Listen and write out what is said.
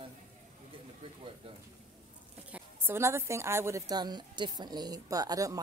We're getting the brickwork done. Okay. So another thing I would have done differently, but I don't mind.